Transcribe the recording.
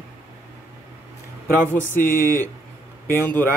Para você pendurar.